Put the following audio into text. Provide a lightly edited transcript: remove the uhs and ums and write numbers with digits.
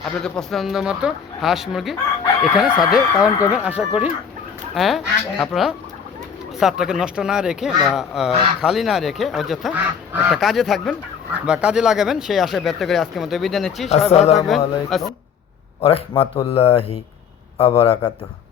আপনাদের পছন্দ মতো হাঁস মুরগি এখানে ছাদে পালন করবেন। আশা করি হ্যাঁ আপনারা ছাদটাকে নষ্ট না রেখে বা খালি না রেখে অযথা একটা কাজে থাকবেন বা কাজে লাগাবেন, সেই আশা ব্যক্ত করে আজকের মতো বিদায় নিচ্ছি। সবাই ভালো আসসালামু থাকবেন। আলাইকুম রহমতুল্লাহি আবরাকাতুহ।